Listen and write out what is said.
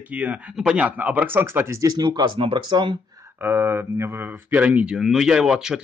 Такие, ну понятно, Абраксан, кстати, здесь не указан Абраксан в пирамиде, но я его отчетливо